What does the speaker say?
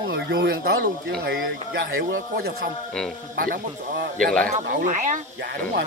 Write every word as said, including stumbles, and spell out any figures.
Người vui ăn tới luôn, chứ người ra hiệu có giao thông. Ừ. Ba đóng dừng lại. Tốc độ luôn. Dạ đúng rồi.